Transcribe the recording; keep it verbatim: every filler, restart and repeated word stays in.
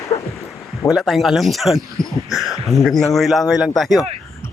Wala tayong alam dyan. Hanggang langoy-langoy lang tayo.